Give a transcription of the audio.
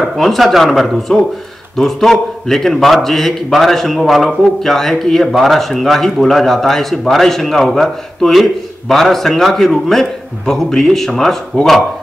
कौन सा जानवर दोस्तों? लेकिन बात यह है कि 12 सिंगों वालों को क्या है कि ये बारहसिंगा ही बोला जाता है, इसे बारहसिंगा होगा तो ये बारहसिंगा के रूप में बहुव्रीहि समास होगा।